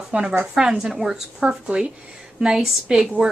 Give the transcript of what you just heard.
One of our friends, and it works perfectly. Nice big work.